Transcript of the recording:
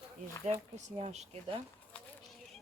І жде вкусняшки, да?